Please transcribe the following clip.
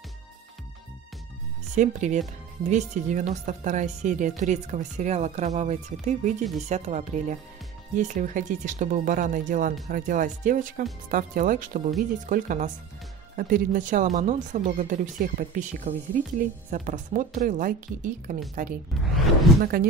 Всем привет! 292 серия турецкого сериала «Кровавые цветы» выйдет 10 апреля. Если вы хотите, чтобы у Барана и Дилан родилась девочка, ставьте лайк, чтобы увидеть, сколько нас. А перед началом анонса благодарю всех подписчиков и зрителей за просмотры, лайки и комментарии. Наконец.